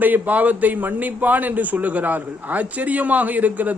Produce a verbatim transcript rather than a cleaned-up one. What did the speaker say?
பாவத்தை மன்னிப்பான் என்று சொல்லுகிறார்கள். ஆச்சரியமாக இருக்கிறது.